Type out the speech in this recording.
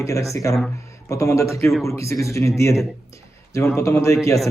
লিখে রাখছি, কারণ প্রথম অধ্যায় থেকেও কিছু কিছু জিনিস দিয়ে দেয়। যেমন প্রথম অধ্যায়ে কি আছে?